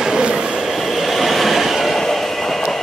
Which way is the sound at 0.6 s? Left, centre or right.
Centre.